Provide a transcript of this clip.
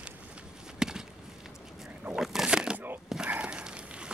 I don't know what this is though.